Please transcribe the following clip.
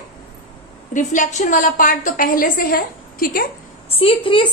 Reflection वाला part तो पहले से है, ठीक है। C3